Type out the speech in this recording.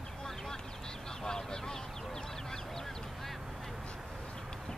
Well, I think it's grown.